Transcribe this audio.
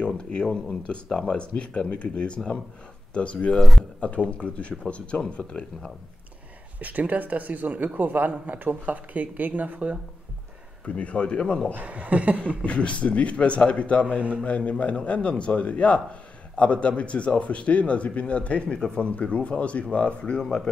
Und E.ON und das damals nicht gerne gelesen haben, dass wir atomkritische Positionen vertreten haben. Stimmt das, dass Sie so ein Öko waren und ein Atomkraftgegner früher? Bin ich heute immer noch. Ich wüsste nicht, weshalb ich da meine Meinung ändern sollte. Ja, aber damit Sie es auch verstehen, also ich bin ja Techniker von Beruf aus, ich war früher mal bei